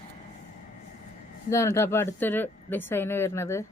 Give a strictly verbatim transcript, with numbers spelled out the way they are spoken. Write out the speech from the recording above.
ഇതാണ് കേട്ടോ അപ്പോൾ അടുത്തൊരു ഡിസൈൻ വരുന്നത്.